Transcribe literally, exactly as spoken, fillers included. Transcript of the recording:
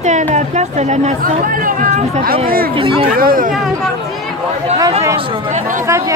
À la place de la Nation, je vous avais filmé. Très bien. Très bien.